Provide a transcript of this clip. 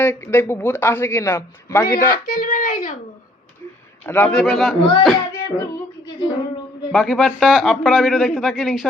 দেখবো ভূত আসে কিনা। বাকিটা রাতের বেলায় যাবো। রাতের বেলা। বাকি পার্টটা আপনারা ভিডিও দেখতে থাকেন ইনশাআল্লাহ।